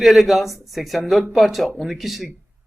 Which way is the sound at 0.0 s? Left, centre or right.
Centre.